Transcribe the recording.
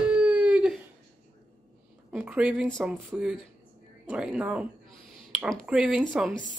Food. I'm craving some food right now. I'm craving some.